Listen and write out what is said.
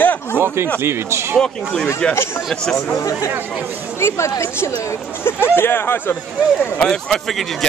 Yeah. Walking cleavage. Walking cleavage, yeah. Leave my bitch alone. Yeah, hi Simon. I figured you'd get.